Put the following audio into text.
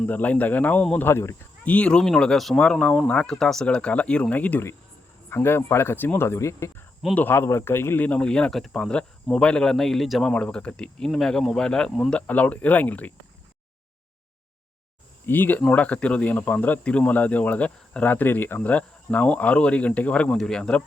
ಲೈನ್ದಾಗ ನಾವು ಮುಂದೆ ಹೋದಿವಿ ರೀ. ಈ ರೂಮಿನೊಳಗೆ ಸುಮಾರು ನಾವು 4 ತಾಸುಗಳ ಕಾಲ ಈ ರೂಮ್ನಾಗ ಇದ್ದೀವಿ ರೀ. ಹಂಗೆ ಪಾಳೆ ಹಚ್ಚಿ ಮುಂದೆ ಹೋದಿವಿ ರೀ. ಮುಂದೆ ಹೋದ ಬಳಿಕ ಇಲ್ಲಿ ನಮಗೆ ಏನಾಕತ್ತಪ್ಪ ಅಂದ್ರೆ ಮೊಬೈಲ್ಗಳನ್ನು ಇಲ್ಲಿ ಜಮಾ ಮಾಡ್ಬೇಕಾಕತಿ. ಇನ್ನು ಮ್ಯಾಗ ಮೊಬೈಲ ಮುಂದೆ ಅಲೌಡ್ ಇರಂಗಿಲ್ಲ ರೀ. ಈಗ ನೋಡಾಕತ್ತಿರೋದು ಏನಪ್ಪ ಅಂದ್ರೆ ತಿರುಮಲದ ಒಳಗೆ ರಾತ್ರಿ ರೀ. ಅಂದ್ರೆ ನಾವು 6:30 ಗಂಟೆಗೆ ಹೊರಗೆ ಬಂದೀವಿ ರೀ. ಅಂದ್ರೆ.